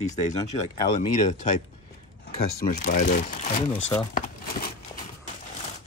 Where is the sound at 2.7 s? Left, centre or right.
Left.